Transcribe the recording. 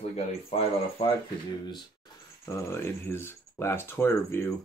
We got a 5 out of 5 kazoos in his last toy review.